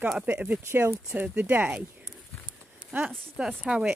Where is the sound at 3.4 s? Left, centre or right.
Centre.